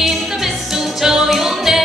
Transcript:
The mistletoe, you'll